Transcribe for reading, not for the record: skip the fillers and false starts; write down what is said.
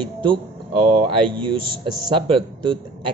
Took or I use a Saburtooth